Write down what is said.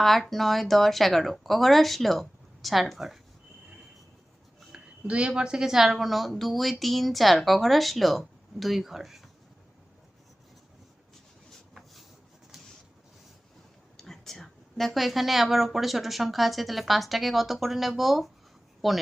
8, 9, 10, 11, ক ঘর আসলো? 4 ঘর। 2-এর পর থেকে 4 গুনো, 2, 3, 4, ক ঘর আসলো? 2 ঘর। আচ্ছা দেখো এখানে আবার ওপরে ছোট সংখ্যা আছে, তাহলে 5টাকে কত করে নেব? 15।